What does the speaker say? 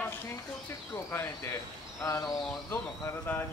健康チェックを兼ねて、象の体に。